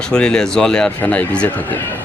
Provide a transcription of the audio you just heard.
শরীরে জলে আর ফেনায় ভিজে থাকে।